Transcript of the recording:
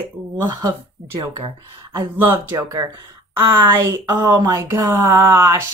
Love Joker. I love Joker. Oh my gosh.